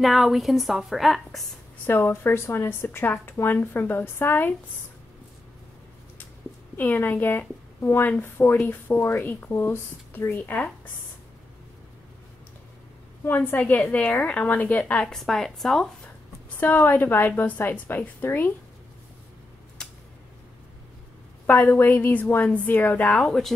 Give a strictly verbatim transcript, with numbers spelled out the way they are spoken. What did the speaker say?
Now we can solve for x. So I first want to subtract one from both sides, and I get one forty-four equals three x. Once I get there, I want to get x by itself, so I divide both sides by three. By the way, these ones zeroed out, which